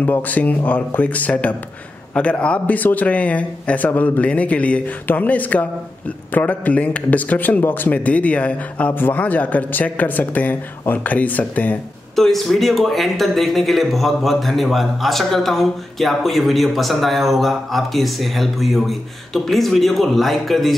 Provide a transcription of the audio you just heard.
Unboxing और quick setup. अगर आप भी सोच रहे हैं ऐसा बल्ब लेने के लिए तो हमने इसका product link description box में दे दिया है, आप वहां जाकर चेक कर सकते हैं और ख़रीद सकते हैं। तो इस वीडियो को एंड तक देखने के लिए बहुत बहुत धन्यवाद। आशा करता हूं कि आपको ये वीडियो पसंद आया होगा, आपकी इससे हेल्प हुई होगी। तो प्लीज़ वीडियो को लाइक कर दीजिए।